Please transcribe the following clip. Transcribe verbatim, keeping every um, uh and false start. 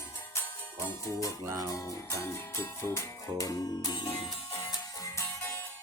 ของพวกเรากันทุกๆคน